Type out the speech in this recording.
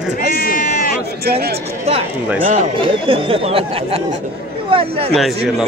ثاني تقطع. الله يسلمك. ماشي، يلا.